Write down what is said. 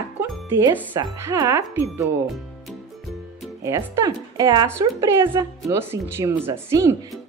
Aconteça rápido. Esta é a surpresa. Nos sentimos assim.